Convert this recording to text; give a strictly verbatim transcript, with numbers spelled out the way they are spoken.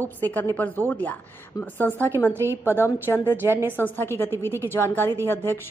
रूप से करने पर जोर दिया। संस्था के मंत्री पदम चंद जैन ने संस्था की गतिविधि की जानकारी दी। अध्यक्ष।